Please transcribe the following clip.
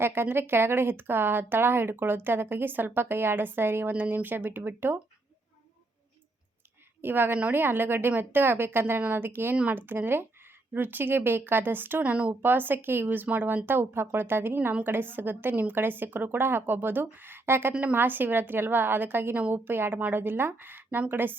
ಯಾಕಂದರೆ ಕೆಳಗಡೆ ತಳ ಹಿಡ್ಕೊಳ್ಳುತ್ತೆ. ಅದಕ್ಕಾಗಿ ಸ್ವಲ್ಪ ಕೈ ಆಡಿಸ್ತಾ ಇರಿ ಒಂದೊಂದು ನಿಮಿಷ ಬಿಟ್ಟುಬಿಟ್ಟು. ಇವಾಗ ನೋಡಿ, ಆಲೂಗಡ್ಡೆ ಮೆತ್ತಗಾಗಬೇಕಂದ್ರೆ ನಾನು ಅದಕ್ಕೆ ಏನು ಮಾಡ್ತೀನಿ ಅಂದರೆ, ರುಚಿಗೆ ಬೇಕಾದಷ್ಟು ನಾನು ಉಪವಾಸಕ್ಕೆ ಯೂಸ್ ಮಾಡುವಂಥ ಉಪ್ಪು ಹಾಕ್ಕೊಳ್ತಾ ಇದ್ದೀನಿ. ನಮ್ಮ ಕಡೆ ಸಿಗುತ್ತೆ, ನಿಮ್ಮ ಕಡೆ ಸಿಕ್ಕರೂ ಕೂಡ ಹಾಕ್ಕೋಬೋದು. ಯಾಕಂದರೆ ಮಹಾಶಿವರಾತ್ರಿ ಅಲ್ವಾ, ಅದಕ್ಕಾಗಿ ನಾವು ಉಪ್ಪು ಆ್ಯಡ್ ಮಾಡೋದಿಲ್ಲ. ನಮ್ಮ ಕಡೆ.